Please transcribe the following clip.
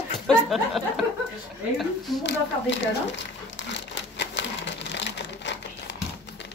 Et oui, tout le monde va faire des câlins.